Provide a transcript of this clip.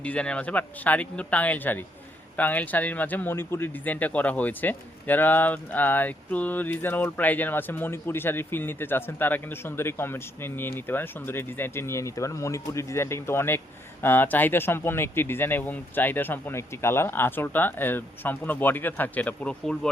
ডিজাইনের মাঝে, বাট শাড়ি কিন্তু টাঙ্গাইল শাড়ি। টাঙ্গাইল শাড়ির মাঝে মণিপুরি ডিজাইনটা করা হয়েছে। যারা একটু রিজনেবল প্রাইজের মাঝে মণিপুরি শাড়ির ফিল নিতে চাচ্ছেন, তারা কিন্তু সুন্দর এই কম্বিনেশন নিয়ে নিতে পারেন, সুন্দর এই ডিজাইনটি নিয়ে নিতে পারেন। মণিপুরি ডিজাইনটা কিন্তু অনেক চাহিদা সম্পন্ন একটি ডিজাইন এবং চাহিদা সম্পন্ন একটি কালার। আঁচলটা সম্পূর্ণ বডিতে থাকছে, এটা পুরো ফুল।